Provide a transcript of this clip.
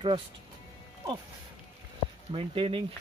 Trust of maintaining.